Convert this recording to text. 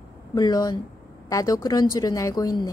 물론 나도 그런 줄은 알고 있네.